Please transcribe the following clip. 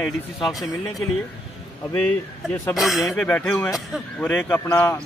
ADC साहब से मिलने के लिए। अभी ये सब लोग यहीं पे बैठे हुए हैं और एक अपना।